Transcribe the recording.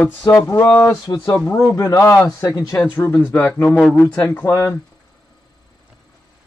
What's up, Russ? What's up, Ruben? Ah, second chance Ruben's back. No more Wu-Tang Clan.